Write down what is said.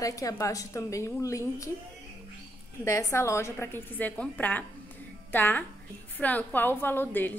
Aqui abaixo também o link dessa loja pra quem quiser comprar, tá? Fran, qual o valor dele?